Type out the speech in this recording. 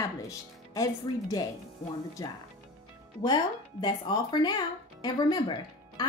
Every day on the job. Well, that's all for now. And remember,